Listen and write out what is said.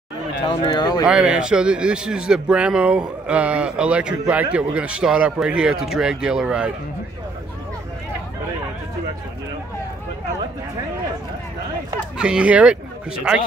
Tell me earlier. All right, man. So this is the Brammo electric bike that we're going to start up right here at the Drag Dealer Ride. Can you hear it? Because I